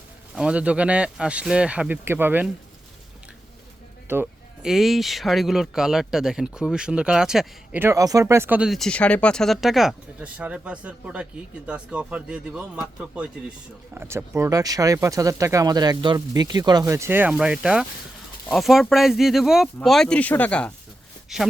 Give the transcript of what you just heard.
আমাদের দোকানে আসলে হাবিবকে পাবেন। তো এই শাড়িগুলোর কালারটা দেখেন, খুবই সুন্দর কালার। আচ্ছা, এটার অফার প্রাইস কত দিচ্ছি? ৫,৫০০ টাকা। এটা ৫.৫-এর প্রোডাক্টই, কিন্তু আজকে অফার দিয়ে দিব মাত্র 3500। আচ্ছা, প্রোডাক্ট ৫,৫০০ টাকা আমাদের এক দর বিক্রি করা হয়েছে, আমরা এটা অফার প্রাইস দিয়ে দেবো 3500 টাকা।